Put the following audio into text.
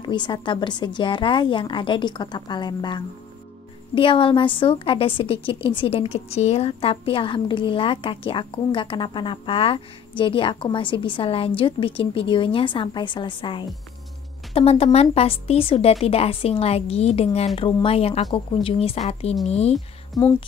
Wisata bersejarah yang ada di Kota Palembang. Di awal masuk ada sedikit insiden kecil, tapi alhamdulillah kaki aku nggak kenapa-napa, jadi aku masih bisa lanjut bikin videonya sampai selesai. Teman-teman pasti sudah tidak asing lagi dengan rumah yang aku kunjungi saat ini. Mungkin